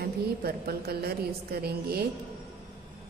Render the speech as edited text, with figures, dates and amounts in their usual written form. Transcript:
भी purple colour use करेंगे।